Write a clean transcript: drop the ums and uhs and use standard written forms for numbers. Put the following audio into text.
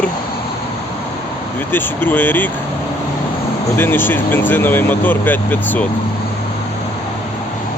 2002 рік, 1,6 бензиновий мотор, 5500.